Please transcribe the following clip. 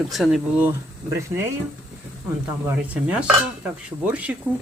Щоб це не було брехнею. Вон там вариться м'ясо, так що борщику.